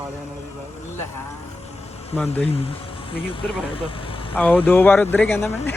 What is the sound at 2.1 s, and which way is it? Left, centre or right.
Speech, centre.